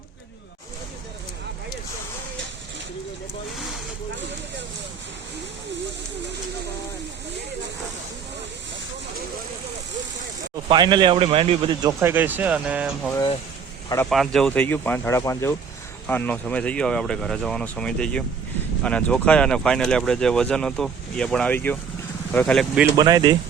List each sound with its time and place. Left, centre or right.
10.7 s a man's voice: centre
23.0 s a man's voice: centre